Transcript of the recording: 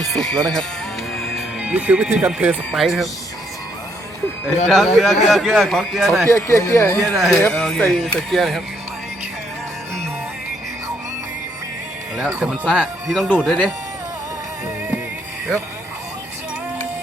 สุกแล้วนะครับ นี่คือวิธีการเทสไปซ์นะครับ เกลือเกลือเกลือเกลือขอเกลือหน่อย ขอเกียร์เกียร์เกียร์ เกียร์หน่อย เกียร์ครับ โอเค ใส่เกียร์หน่อยครับ เอาแล้วเดี๋ยวมันซ่าพี่ต้องดูดด้วยดิ เดี๋ยว